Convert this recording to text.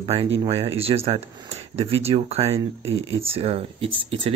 Binding wire. It's just that the video it's a